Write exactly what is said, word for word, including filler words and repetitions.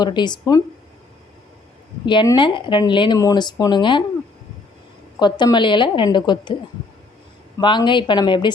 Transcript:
ஒரு டீஸ்பூன், எண்ணெய் ரெண்டுலேருந்து மூணு ஸ்பூனுங்க, கொத்தமல்லி இலை ரெண்டு கொத்து. வாங்க இப்போ நம்ம எப்படி.